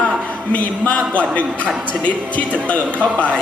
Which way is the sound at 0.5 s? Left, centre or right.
Left.